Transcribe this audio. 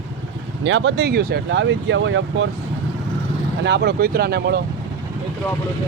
ત્યાં પતી ગયું છે એટલે આવી જ ગયા હોય ઓફકોર્સ. અને આપણો કૂતરાને મળો, કૂતરો આપણો છે.